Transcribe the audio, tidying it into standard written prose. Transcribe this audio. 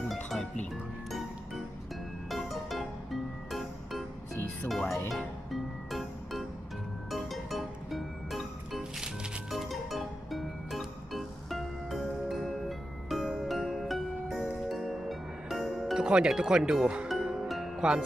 ทอยปลิง สีสวย ทุกคนอยากทุกคนดู ความ